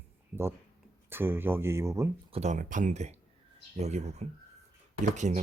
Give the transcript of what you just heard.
너트 여기 이 부분, 그 다음에 반대 여기 부분 이렇게 있는.